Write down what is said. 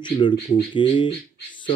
कुछ लड़कों के।